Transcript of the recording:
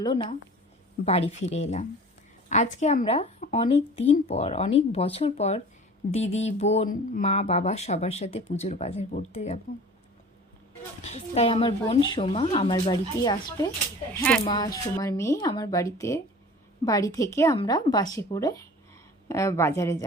হলো না, বাড়ি ফিরে এলাম। আজকে আমরা অনেক দিন পর, অনেক বছর পর দিদি, বোন, মা, বাবা সবার সাথে পুজোর বাজার করতে যাব। তাই আমার বোন সোমা আমার বাড়িতেই আসবে। সোমা, সোমার মেয়ে আমার বাড়িতে, বাড়ি থেকে আমরা বাসে করে বাজারে যাব।